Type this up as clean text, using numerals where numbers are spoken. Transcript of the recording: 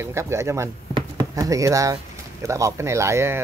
Cung cấp gửi cho mình. Thì người ta bọc cái này lại.